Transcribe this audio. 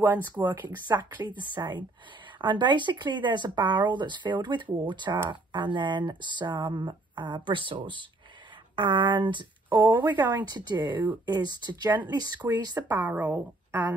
Ones work exactly the same. And basically there's a barrel that's filled with water and then some bristles. And all we're going to do is to gently squeeze the barrel and